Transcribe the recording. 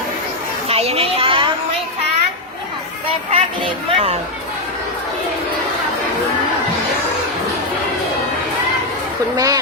ขายยังไงคะ ไหมคะ แต่พักรีบมา คุณแม่